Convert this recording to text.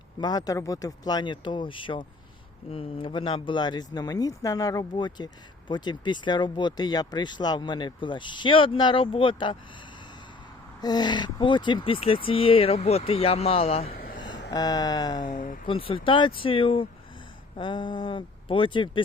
Багато роботи в плані того, що вона була різноманітна на роботі. Потім після роботи я прийшла, в мене була ще одна робота. Потім після цієї роботи я мала консультацію. Потім після